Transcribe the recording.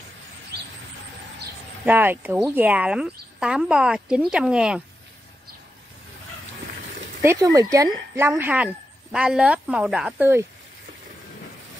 Rồi, củ già lắm, 8 bo 900 ngàn. Tiếp số 19, Long Thành, 3 lớp màu đỏ tươi.